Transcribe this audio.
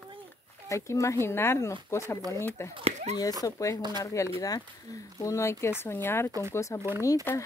Hay que imaginarnos cosas bonitas y eso pues es una realidad. Uno hay que soñar con cosas bonitas.